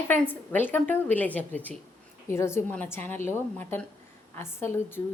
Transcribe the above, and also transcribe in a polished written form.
Friends, welcome to village Abhiruchi. ఈరోజు మన ఛానల్లో మటన్ అస్సలు.